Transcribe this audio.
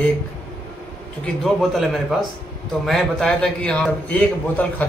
एक, क्योंकि दो बोतल है मेरे पास, तो मैं बताया था कि हाँ एक बोतल।